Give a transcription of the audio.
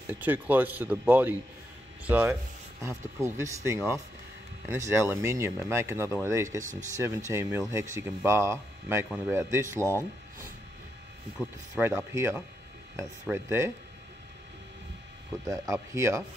They're too close to the body, so I have to pull this thing off, and this is aluminium, and make another one of these. Get some 17mm hexagon bar, make one about this long, and put the thread up here, that thread there, put that up here.